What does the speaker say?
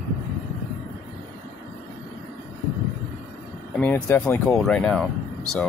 I mean, it's definitely cold right now, so.